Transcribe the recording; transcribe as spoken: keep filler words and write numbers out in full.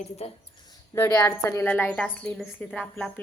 तिथं. नडी अडचणीला लाईट असली नसली तर आपलं आपलं.